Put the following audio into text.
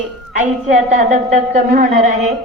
आईची आता दगदग कमी होणार आहे.